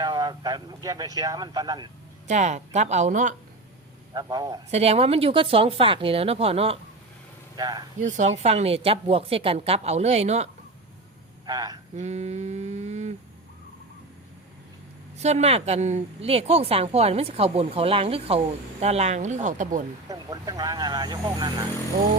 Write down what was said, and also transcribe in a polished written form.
แต่ว่าก็อย่าไปเสียมันปานนั้น จ้ากลับเอาเนาะ ครับเอา แสดงว่ามันอยู่กับสองฝากนี่แหล้วเนาะพ่อเนาะ จ้า อยู่สองฝั่งนี่จับบวกใส่กันกลับเอาเลยเนาะ อ่า ส่วนมากกันเลขโครงสร้างพ่อนี่มันสิเข้าบนเข้าล่างหรือเข้าตารางหรือเข้าตะบน ทั้งบนทั้งล่างอะไรอยู่โค้งนั่นน่ะ โอ้